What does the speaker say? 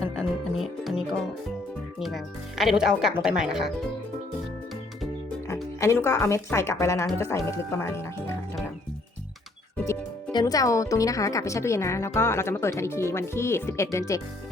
อันนี้ก็ มีแล้วอ่ะเดี๋ยวหนูจะเอากลับลงไปใหม่นะคะ อ่ะอันนี้หนูก็เอาเม็ดใส่กลับไปแล้วนะหนูจะใส่เม็ดลึกประมาณนี้นะเห็นไหมคะดำๆจริงๆเดี๋ยวหนูจะเอาตรงนี้นะคะ กลับไปแช่ตู้เย็นนะแล้วก็เราจะมาเปิดกันอีกทีวันที่ 11 เดือน 7